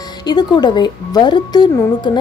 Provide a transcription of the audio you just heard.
இது கூடவே வறுத்து நுணுக்குன